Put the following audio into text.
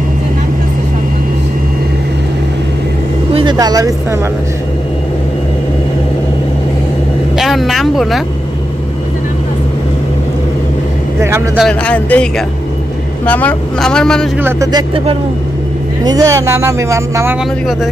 ওই যে ডালা বিছনার মানুষ এখন নামবো না। আমরা দাঁড়ান আইন দেখি গা, নামার মানুষগুলো তো দেখতে পারবো, নিজেরা না নামি নামার মানুষগুলো।